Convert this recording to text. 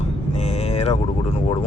நேராக குடுகுடுன்னு ஓடுவோம்.